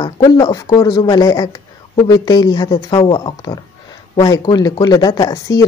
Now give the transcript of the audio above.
كل أفكار زملائك، وبالتالي هتتفوق أكتر، وهيكون لكل ده تأثير.